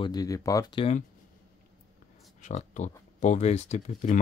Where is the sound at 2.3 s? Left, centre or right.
Left.